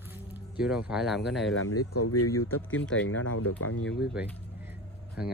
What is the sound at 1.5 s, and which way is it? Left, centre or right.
Speech, left.